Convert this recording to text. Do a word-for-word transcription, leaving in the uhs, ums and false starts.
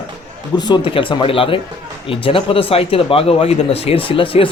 ಗುರುಸುವಂಥ ಕೆಲಸ ಮಾಡಿಲ್ಲ. ಆದರೆ ಈ ಜನಪದ ಸಾಹಿತ್ಯದ ಭಾಗವಾಗಿ ಇದನ್ನು ಸೇರಿಸಿಲ್ಲ, ಸೇರಿಸ್.